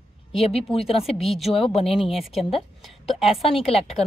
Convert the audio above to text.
ये अभी पूरी तरह से बीज जो है वो बने नहीं है इसके अंदर, तो ऐसा नहीं कलेक्ट करना।